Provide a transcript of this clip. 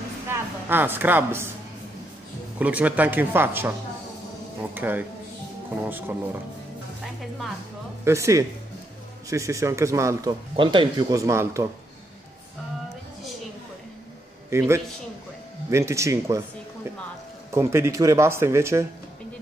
Scrub. Ah, Scrubs. Quello che si mette anche in faccia. Ok, conosco allora. Fai anche smalto? Eh sì. Sì, anche smalto. Quant'è in più con smalto? 25. E 25. 25. Sì, con smalto. Con pedicure e basta invece?